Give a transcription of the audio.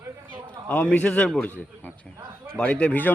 আমার মিসেসের পড়েছে। আচ্ছা। বাড়িতে ভীষণ।